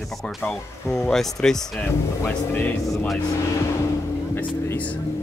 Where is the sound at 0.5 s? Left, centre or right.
Centre.